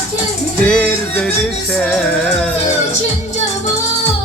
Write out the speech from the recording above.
Bir de bilsem. İçince.